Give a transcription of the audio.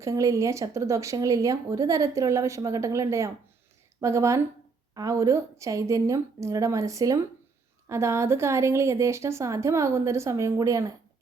ദുഃഖങ്ങളില്ല, ശത്രുദോഷങ്ങളില്ല, ഒരു തരത്തിലുള്ള വിഷമഘട്ടങ്ങളുണ്ടായാം. ഭഗവാൻ ആ ഒരു ചൈതന്യം നിങ്ങളുടെ മനസ്സിലും അതാത് കാര്യങ്ങൾ യഥേഷ്ടം സാധ്യമാകുന്നൊരു സമയം കൂടിയാണ്.